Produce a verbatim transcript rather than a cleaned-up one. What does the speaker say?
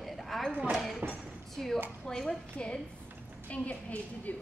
I wanted to play with kids and get paid to do